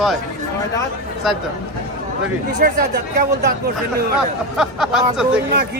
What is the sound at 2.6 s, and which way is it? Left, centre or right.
Speech, right.